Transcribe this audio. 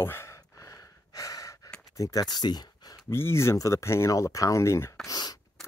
I think that's the reason for the pain, all the pounding.